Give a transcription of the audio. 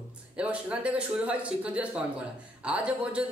এবং সেখান থেকে শুরু হয় শিক্ষক দিবস পালন করা। আজও পর্যন্ত।